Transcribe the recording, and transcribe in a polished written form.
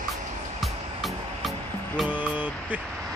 Grabe.